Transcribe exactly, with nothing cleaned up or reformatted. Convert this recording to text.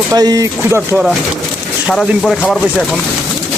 তাই ক্ষুধার্ত ওরা, সারাদিন পরে খাবার পাইছে এখন।